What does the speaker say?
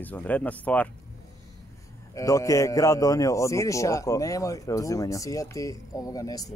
Izvanredna stvar. Dok je grad donio odluku Siniša, oko nemoj tu preuzimanja. sijati ovoga ne.